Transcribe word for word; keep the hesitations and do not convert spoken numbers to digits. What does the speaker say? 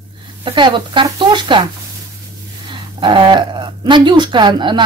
Такая вот картошка. Надюшка.